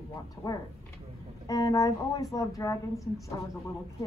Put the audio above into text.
Want to wear it. And I've always loved dragons since I was a little kid.